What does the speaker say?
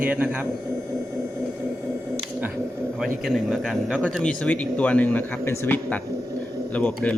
Test นะครับ อ่ะเอาไว้ที่เกียร์หนึ่งแล้วกัน แล้วก็จะมีสวิตช์อีกตัวหนึ่งนะครับ เป็นสวิตช์ตัด ระบบเดิน